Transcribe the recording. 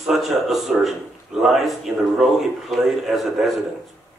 Such an assertion lies in the role he played as a dissident.